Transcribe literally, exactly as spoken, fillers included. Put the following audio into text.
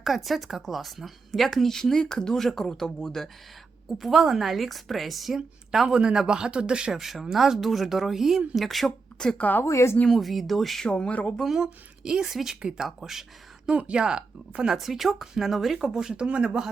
Така цяцька класна. Як нічник, дуже круто буде. Купувала на Аліекспресі, там вони набагато дешевше. У нас дуже дорогі. Якщо цікаво, я зніму відео, що ми робимо, і свічки також. Ну, я фанат свічок, на Новий рік обожнюю, тому в мене багато.